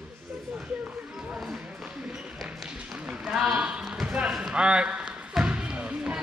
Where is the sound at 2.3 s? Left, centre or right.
Centre.